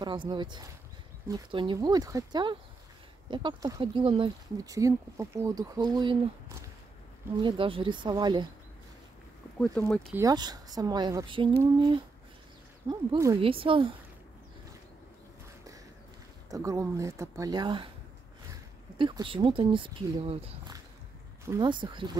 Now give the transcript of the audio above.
Праздновать никто не будет, хотя я как-то ходила на вечеринку по поводу Хэллоуина. Мне даже рисовали какой-то макияж. Сама я вообще не умею. Ну, было весело. Вот огромные тополя. Вот их почему-то не спиливают. У нас их регулярно.